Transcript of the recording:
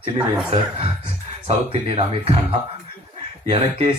Chinni sir, south Indian Aamir Khan தான். எனக்கே.